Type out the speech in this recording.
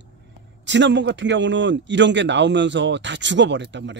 지난번 같은 경우는 이런 게 나오면서 다 죽어버렸단 말이에요.